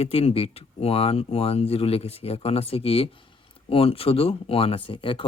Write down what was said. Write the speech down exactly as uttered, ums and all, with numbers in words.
তিন bit one one zero লিখেছি। এখন আছে কি ওয়ান, শুধু ওয়ান আছে। এখন।